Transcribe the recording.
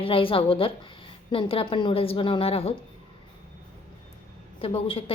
Rice अगोदर, नंतर आपण नूडल्स बनवणार आहोत. तर बघू शकता.